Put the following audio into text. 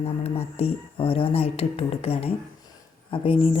നമ്മൾ മത്തി ഓരോന്നായിട്ട് ഇട്ട് കൊടുക്കുകയാണ്. അപ്പോൾ ഇനി ഇത്.